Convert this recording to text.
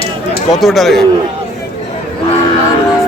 কতটা রে?